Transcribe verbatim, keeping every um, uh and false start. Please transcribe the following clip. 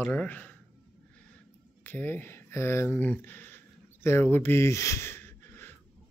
Okay, and there would be.